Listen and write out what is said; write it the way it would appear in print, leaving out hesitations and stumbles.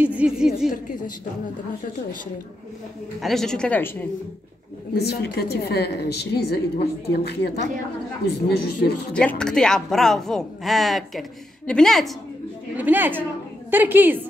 زيد زيد زيد. التركيز اش درنا 23. علاش درتو 23؟ نصف الكتف 20 زائد واحد ديال الخياطة وزدنا جوج ديال التقطيعه. برافو هكاك. البنات البنات تركيز.